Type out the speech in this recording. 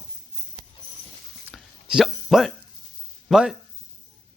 시작! 말! 말!